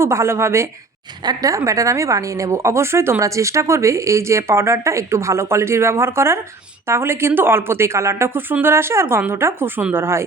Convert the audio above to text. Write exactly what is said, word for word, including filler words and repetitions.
খুব ভালোভাবে একটা ব্যাটার আমি বানিয়ে নেব। অবশ্যই তোমরা চেষ্টা করবে এই যে পাউডারটা একটু ভালো কোয়ালিটির ব্যবহার করার, তাহলে কিন্তু অল্পতেই কালারটা খুব সুন্দর আসে আর গন্ধটা খুব সুন্দর হয়।